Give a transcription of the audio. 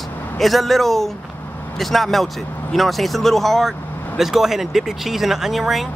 It's a little, it's not melted. You know what I'm saying? It's a little hard. Let's go ahead and dip the cheese in the onion ring.